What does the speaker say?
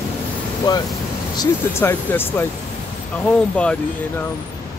But she's the type that's like a homebody, and